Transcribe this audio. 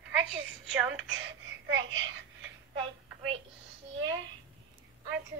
I just jumped like right here onto